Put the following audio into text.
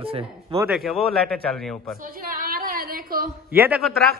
से। वो देखे, वो लाइटें चल रही हैं ऊपर। सोच रहा आ रहा है, देखो। ये देखो दरख्त।